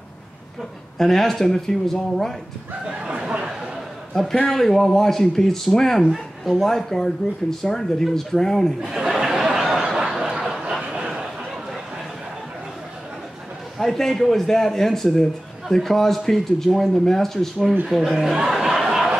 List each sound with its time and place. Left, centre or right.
0.9 s speech: centre
2.9 s chatter: centre
4.1 s a man's voice: centre
8.8 s a sound: centre
9.6 s snicker: centre
10.6 s a sound: centre
13.7 s speech: centre
18.1 s crowd: centre